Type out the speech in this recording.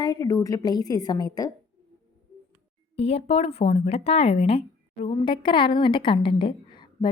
ആയിട്ട് doodle place ചെയ്ത സമയത്ത് ഇയർപോഡും ഫോണും കൂടെ താഴെ വീണേ. റൂം ഡെക്കറായിരുന്നു എന്റെ കണ്ടൻറ്റ്.